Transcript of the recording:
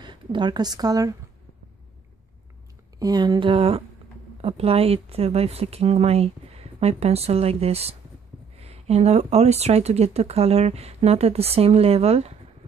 darkest color, and apply it by flicking my pencil like this. And I always try to get the color not at the same level.